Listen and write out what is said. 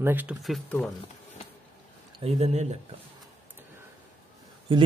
Next fifth one, ಐದನೇ ಲೆಕ್ಕ. ಇಲ್ಲಿ.